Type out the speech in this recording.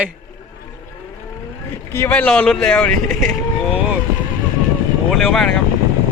กี่ไม่รอรถแล้วนี่ โอ้ โหเร็วมากนะครับ